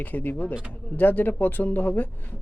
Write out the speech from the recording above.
রেখে দিব। দেখেন, যার যেটা পছন্দ হবে।